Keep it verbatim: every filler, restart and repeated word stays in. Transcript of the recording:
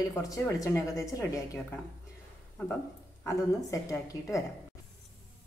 കുറച്ച് വെളിച്ചെണ്ണയൊക്കെ തേച്ച് റെഡിയാക്കി വെക്കണം. അപ്പം അതൊന്ന് സെറ്റാക്കിയിട്ട് വരാം.